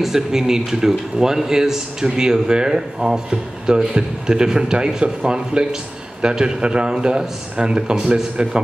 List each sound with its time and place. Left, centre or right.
0.0 s speech: centre